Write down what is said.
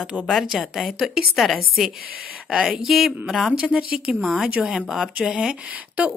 वो भर जाता है। तो इस तरह से ये रामचंद्र जी की माँ जो है, बाप जो है, तो।